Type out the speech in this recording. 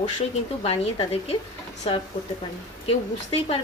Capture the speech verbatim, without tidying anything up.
অবশ্যই কিন্তু বানিয়ে তাদেরকে সার্ভ করতে পারে, কেউ বুঝতেই পারবে।